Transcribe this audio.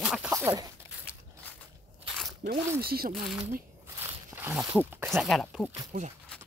My collar. Man, what do we see something on me? I'm a poop, because I got a poop. What's that?